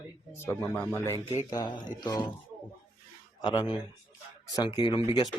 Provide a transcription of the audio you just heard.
So, pag mamamalengke ka, ito parang 1 kilong bigas.